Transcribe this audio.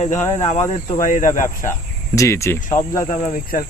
ধরেন আমাদের তো ভাই এটা ব্যবসা। জি জি। সব জাত আমরা মিক্সার।